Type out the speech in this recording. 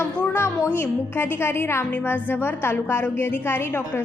संपूर्ण मोहीम मुख्याधिकारी रामनिवास झवर, तालुका आरोग्य अधिकारी डॉक्टर.